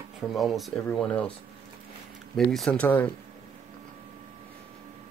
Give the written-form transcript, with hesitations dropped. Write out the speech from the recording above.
from almost everyone else. Maybe sometime.